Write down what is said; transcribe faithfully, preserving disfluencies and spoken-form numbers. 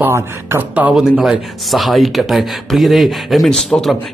കർത്താവ് നിങ്ങളെ സഹായിക്കട്ടെ. പ്രിയരെ, ആമേൻ, സ്തോത്രം.